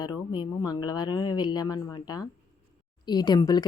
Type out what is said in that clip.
మేము మంగళవారమే వెళ్ళామన్నమాట. ఈ టెంపుల్కి.